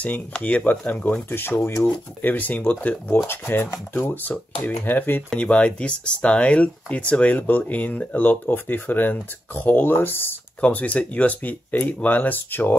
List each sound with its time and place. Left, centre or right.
0.0 s speech: left
1.3 s speech: left
2.2 s speech: left
3.3 s speech: left
4.1 s speech: left
5.4 s speech: left
10.6 s speech: left